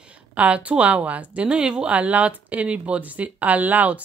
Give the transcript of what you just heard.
2 hours, they no even allowed anybody, say allowed.